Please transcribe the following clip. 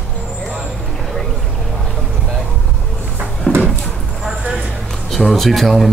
So is he telling him?